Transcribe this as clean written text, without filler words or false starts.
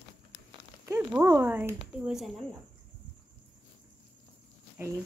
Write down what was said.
Good boy. It was a num num. Are you